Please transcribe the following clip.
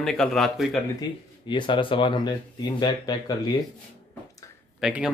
हमने कल रात को ही कर ली थी। ये सारा सामान हमने 3 बैग पैक कर लिए। पैकिंग।